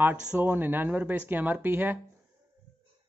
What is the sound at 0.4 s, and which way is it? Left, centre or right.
Speech, right.